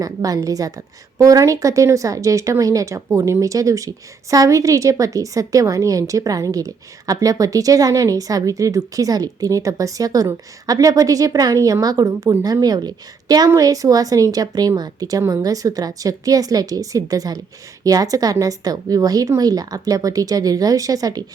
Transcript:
बांधले जातात. पौराणिक कथेनुसार ज्येष्ठ महिन्याच्या पौर्णिमेच्या दिवशी सावित्रीचे पती सत्यवान यांचे प्राण गेले. आपल्या पतीच्या जाण्याने सावित्री दुःखी झाली. तिने तपस्या करून आपल्या पतीचे प्राण यमाकडून पुन्हा मिळवले. त्यामुळे सुवासिनींच्या प्रेमात तिच्या मंगळसूत्रात शक्ती असल्याचे सिद्ध झाले. याच कारणास्तव विवाहित महिला आपल्या पतीच्या दीर्घायुष्यासाठी.